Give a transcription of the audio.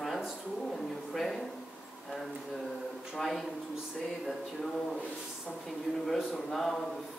France too, and Ukraine, and trying to say that, you know, it's something universal now, the